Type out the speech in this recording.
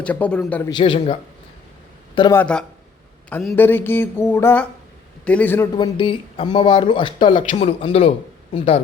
చెప్పబడి ఉంటారు విశేషంగా. తర్వాత అందరికీ కూడా తెలిసినటువంటి అమ్మవార్లు అష్టలక్ష్ములు అందులో ఉంటారు.